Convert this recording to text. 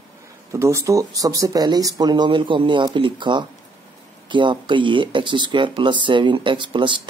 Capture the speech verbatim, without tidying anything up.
तो दोस्तों सबसे पहले इस पॉलिनोमियल को हमने यहाँ पे लिखा कि आपका ये x square plus seven x plus.